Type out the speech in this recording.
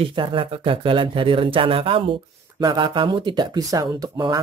Karena kegagalan dari rencana kamu, maka kamu tidak bisa untuk